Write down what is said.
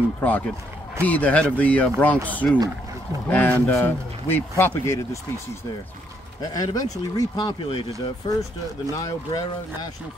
Crockett, he, the head of the Bronx Zoo, and we propagated the species there and eventually repopulated first the Niobrara National